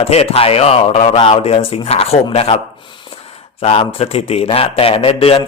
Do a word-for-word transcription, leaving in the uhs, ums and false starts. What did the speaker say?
ประเทศไทยก็ราวๆเดือนสิงหาคมนะครับ ตามสถิตินะฮะแต่ในเดือน